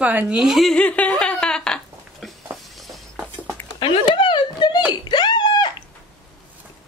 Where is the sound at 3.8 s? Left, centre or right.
Left.